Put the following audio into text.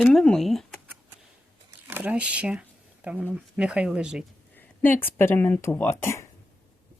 Мимо і краще, там воно нехай лежить. Не експериментувати.